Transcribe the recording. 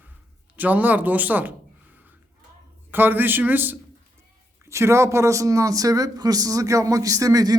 Canlar, dostlar. Kardeşimiz kira parasından sebep hırsızlık yapmak istemediğini